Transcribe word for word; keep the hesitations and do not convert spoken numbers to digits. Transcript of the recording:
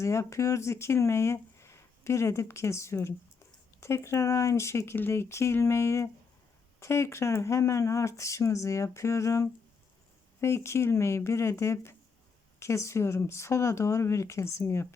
Yapıyoruz. İki ilmeği bir edip kesiyorum. Tekrar aynı şekilde iki ilmeği tekrar hemen artışımızı yapıyorum ve iki ilmeği bir edip kesiyorum. Sola doğru bir kesim yapıyorum.